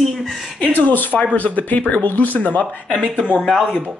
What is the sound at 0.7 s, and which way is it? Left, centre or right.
Speech, left.